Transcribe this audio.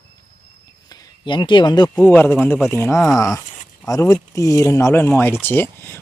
என்கே வந்து பூ வரதுக்கு வந்து பார்த்திங்கன்னா 62 நாளும் என்னமோ ஆயிடுச்சு.